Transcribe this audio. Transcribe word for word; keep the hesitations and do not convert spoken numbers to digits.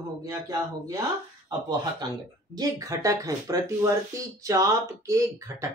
हो गया, क्या हो गया? अपवाहक अंग। ये घटक हैं प्रतिवर्ती चाप के घटक।